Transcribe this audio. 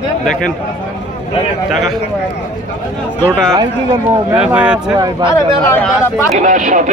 দেখেন টাকা গরুটা হয়ে যাচ্ছে।